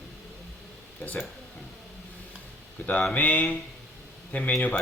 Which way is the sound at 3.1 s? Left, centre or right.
Left.